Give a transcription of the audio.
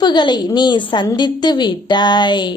நீ சந்தித்து விட்டாய்.